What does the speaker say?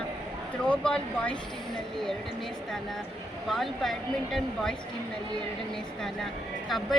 Throwball boys ಟೀಮ್ನಲ್ಲಿ ಎರಡನೇ ಸ್ಥಾನ, ball badminton boys ಟೀಮ್ನಲ್ಲಿ ಎರಡನೇ ಸ್ಥಾನ, ಕಬಡ್ಡಿ.